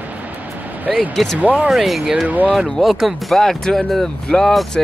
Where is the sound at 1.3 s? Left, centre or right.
Centre.